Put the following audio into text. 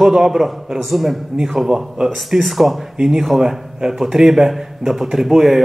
Dobro razumem njihovo stisko in njihove potrebe, da potrebujejo.